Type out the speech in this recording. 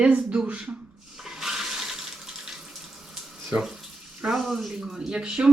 Без душа. Все. Право, вліво. Якщо